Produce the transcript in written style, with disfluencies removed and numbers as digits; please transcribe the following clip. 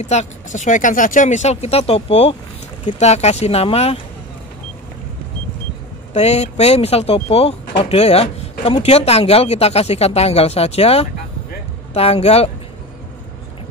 Kita sesuaikan saja, misal kita topo, kita kasih nama TP, misal topo kode ya. Kemudian tanggal kita kasihkan tanggal saja, tanggal.